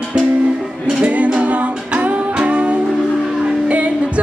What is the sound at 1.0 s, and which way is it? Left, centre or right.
Music, right.